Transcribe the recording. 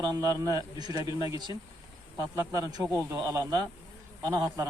Oranlarını düşürebilmek için patlakların çok olduğu alanda ana hatların.